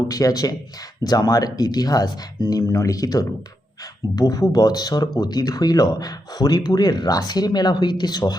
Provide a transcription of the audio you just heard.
উঠিয়াছে। জামার ইতিহাস নিম্নলিখিত রূপ। বহু বৎসর অতীত হইল, হরিপুরের রাসের মেলা হইতে।